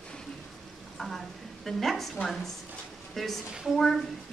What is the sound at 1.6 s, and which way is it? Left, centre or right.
Speech, centre.